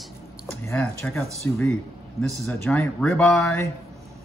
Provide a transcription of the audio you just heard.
Yeah, check out the sous vide. And this is a giant ribeye.